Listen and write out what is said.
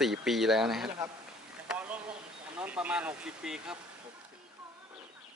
4 ปีแล้วนะครับ อันนั้นประมาณ 60 ปีครับ